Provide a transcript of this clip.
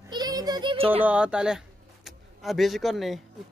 চলো তাহলে আর বেশিক্ষণ নেই।